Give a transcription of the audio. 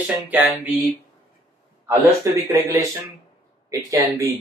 Can be allosteric regulation, it can be